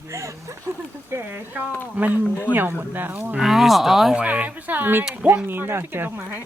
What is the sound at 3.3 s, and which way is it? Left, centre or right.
Speech, centre.